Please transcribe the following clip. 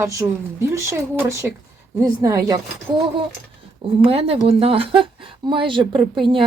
В більший горщик, не знаю, як в кого. В мене вона майже припиняє.